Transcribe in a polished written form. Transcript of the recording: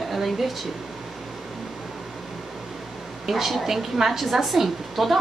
Ela é invertida. A gente tem que matizar sempre, toda